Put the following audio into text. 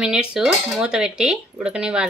Minutes మూత పెట్టి ఉడకనివ్వాలి.